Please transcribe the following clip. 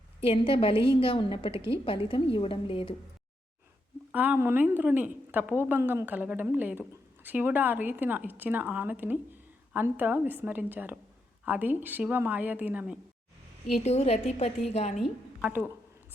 ఎంత బలీయంగా ఉన్నప్పటికీ ఫలితం ఇవ్వడం లేదు. ఆ మునీంద్రుని తపోభంగం కలగడం లేదు. శివుడా రీతిన ఇచ్చిన ఆనతిని అంతా విస్మరించారు. అది శివమాయాధీనమే. ఇటు రతిపతి గాని అటు.